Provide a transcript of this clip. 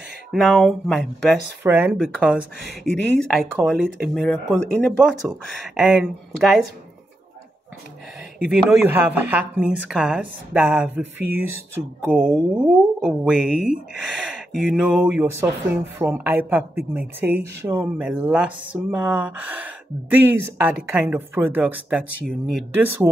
Now my best friend, because it is, I call it a miracle in a bottle. And guys, if you know you have acne scars that have refused to go away, you know you're suffering from hyperpigmentation, melasma, these are the kind of products that you need. This